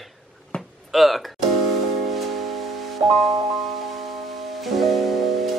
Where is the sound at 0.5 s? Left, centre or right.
Left.